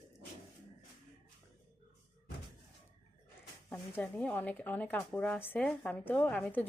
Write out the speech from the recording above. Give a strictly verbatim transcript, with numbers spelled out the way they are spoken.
আমি জানি অনেক অনেক আপুরা আছে, আমি তো আমি তো।